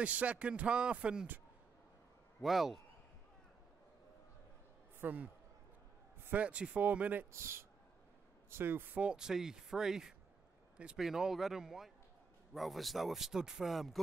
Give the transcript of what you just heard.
The second half, and well, from 34 minutes to 43, it's been all red and white. Rovers, though, have stood firm. Good.